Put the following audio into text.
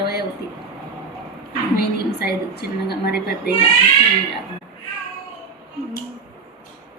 21. Medium size, చిన్నగా, మరి పెద్దగా కాకుండా, చిన్నగా కాకుండా.